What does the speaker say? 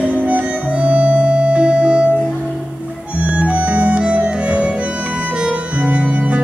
(no speech)